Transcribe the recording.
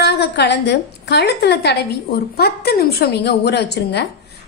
கலந்து கழுத்துல தடவி ஒரு 10 நிமிஷம் நீங்க ஊற வச்சிருங்க.